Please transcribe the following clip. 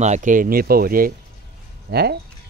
के नेपौ रे है।